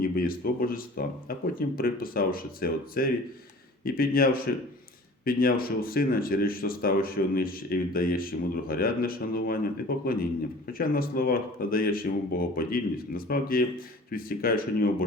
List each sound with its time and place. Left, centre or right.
0.0 s speech: left
10.7 s speech: left